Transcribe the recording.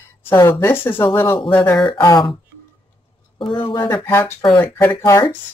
So this is a little leather pouch for like credit cards.